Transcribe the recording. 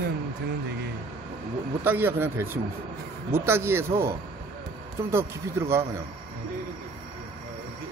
그냥 되는데 이게. 모따기야 그냥 되지 뭐. 모따기에서 좀 더 깊이 들어가 그냥.